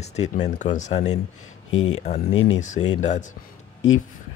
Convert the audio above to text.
Statement concerning he and Nini, saying that if